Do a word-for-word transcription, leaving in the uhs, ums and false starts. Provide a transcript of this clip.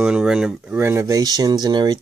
Reno- renovations and everything.